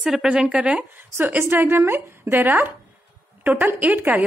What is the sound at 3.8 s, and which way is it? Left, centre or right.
Speech, right.